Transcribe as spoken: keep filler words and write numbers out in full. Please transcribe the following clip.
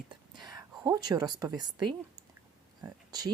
Хочу розповісти, чим.